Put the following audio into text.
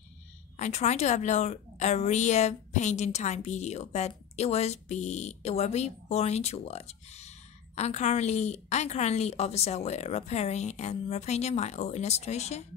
I'm trying to upload a real painting time video, but it will be boring to watch. I'm currently obsessed with repairing and repainting my old illustration.